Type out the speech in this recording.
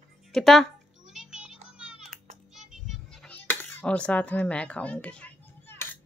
कितना, और साथ में मैं खाऊंगी।